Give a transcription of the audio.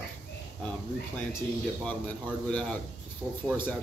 Replanting, get bottomland hardwood out, forest out.